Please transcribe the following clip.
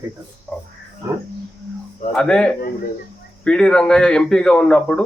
అదే పిడి రంగయ్య ఎంపీగా ఉన్నప్పుడు.